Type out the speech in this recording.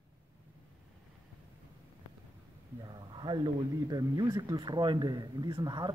Ja, hallo liebe Musical-Freunde, in diesem harten